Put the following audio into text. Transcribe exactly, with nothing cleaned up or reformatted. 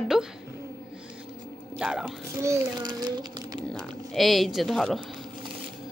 লাড্ডু দাঁড়াও না, এই যে ধরো।